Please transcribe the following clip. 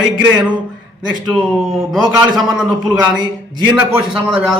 Migraine, next మోకాలి సంబంధ నొప్పులు కానీ, జీర్ణకోశ సంబంధ వ్యాధులు.